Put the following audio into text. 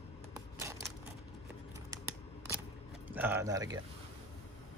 Not again.